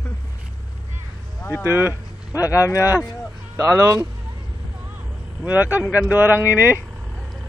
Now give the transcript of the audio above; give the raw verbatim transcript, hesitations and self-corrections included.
Itu merakamnya. Tolong merakamkan dua orang ini.